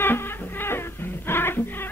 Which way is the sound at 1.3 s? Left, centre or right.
Left.